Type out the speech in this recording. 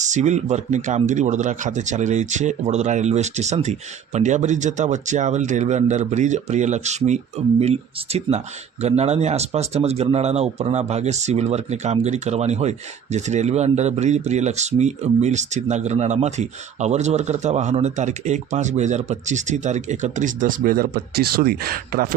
Civil વર્કની કામગીરી વડોદરા ખાતે ચાલી રહી છે. વડોદરા રેલવે સ્ટેશનથી પંડ્યા બ્રિજ જતા વચ્ચે આવેલ railway under bridge, Priyalakshmi મિલ સ્થિતના ગરનાળાની આસપાસ તેમજ ગરનાળાના ઉપરના ભાગે સિવિલ વર્કની કામગીરી કરવાની હોય, જેથી railway under bridge, Priyalakshmi મિલ સ્થિતના ગરનાળામાંથી અવરજવર કરતા વાહનોને તારીખ 1/5/2025થી તારીખ 31/10/2025 સુધી ટ્રાફિક.